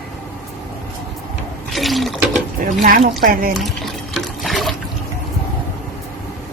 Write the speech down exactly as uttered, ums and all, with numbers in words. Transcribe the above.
เติมน้ำลงไปเลยนะคะ